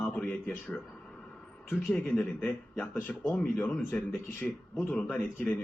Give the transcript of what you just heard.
Mağduriyet yaşıyor. Türkiye genelinde yaklaşık 10 milyonun üzerinde kişi bu durumdan etkileniyor.